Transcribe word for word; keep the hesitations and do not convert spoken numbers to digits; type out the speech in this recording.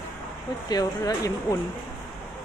ก๋วยเตี๋ยวเรืออิ่มอุ่น